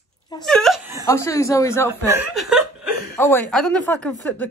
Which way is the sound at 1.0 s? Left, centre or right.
Centre.